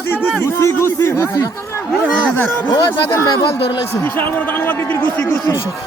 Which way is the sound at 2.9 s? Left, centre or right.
Left.